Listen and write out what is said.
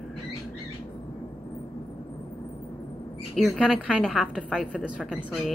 You're going to kind of have to fight for this reconciliation.